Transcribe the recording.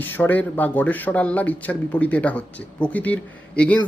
ঈশ্বরের বা গডেশ্বর আল্লাহর ইচ্ছার বিপরীতে এটা হচ্ছে, প্রকৃতির এগেনস্ট।